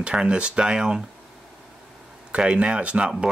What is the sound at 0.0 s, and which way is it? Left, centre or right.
Speech, right.